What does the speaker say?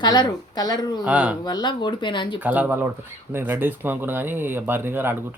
Colour వల్ల ఓడిపోయినా అని చెప్పి. కలర్ వల్ల ఓడిపోయి నేను రెడ్ తీసుకున్నాను అనుకున్నా కానీ భరణి గారు అడుగు.